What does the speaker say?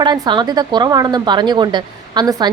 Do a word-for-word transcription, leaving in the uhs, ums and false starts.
സാധ്യത കുറവാണെന്നും പറഞ്ഞുകൊണ്ട് അന്ന്.